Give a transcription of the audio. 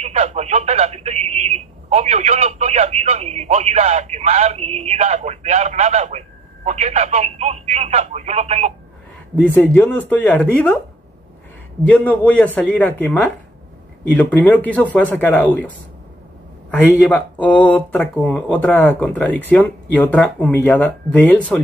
Pinzas, güey, yo te las y obvio, yo no estoy ardido ni voy a ir a quemar, ni ir a golpear, nada, güey. Porque esas son tus pinzas, güey, yo no tengo... Dice, yo no estoy ardido, yo no voy a salir a quemar. Y lo primero que hizo fue a sacar audios. Ahí lleva otra contradicción y otra humillada de él solito.